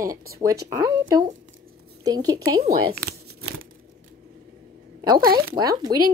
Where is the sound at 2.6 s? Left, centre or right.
Right.